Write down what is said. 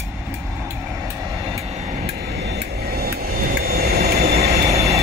(no speech)